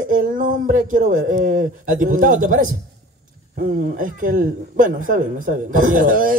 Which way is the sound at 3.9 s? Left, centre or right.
Right.